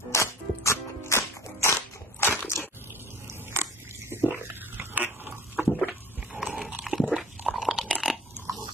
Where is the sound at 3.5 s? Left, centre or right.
Right.